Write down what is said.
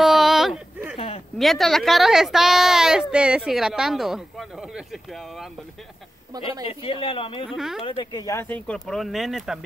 Mientras la Caro se está deshidratando. Decirle a los amigos suscriptores de que ya se incorporó Nene también.